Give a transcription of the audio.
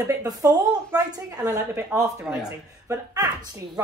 The bit before writing and I like the bit after writing. But actually